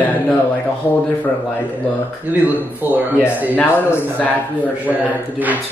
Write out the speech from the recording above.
Yeah, no, like a whole different like look. You'll be looking fuller on stage. Now I know exactly like what I have to do.